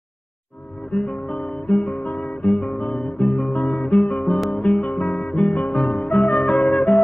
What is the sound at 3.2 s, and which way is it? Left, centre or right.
Music, left.